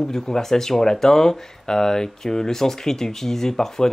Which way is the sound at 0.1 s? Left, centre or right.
Centre.